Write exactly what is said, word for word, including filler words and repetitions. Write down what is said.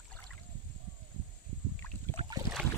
(no speech)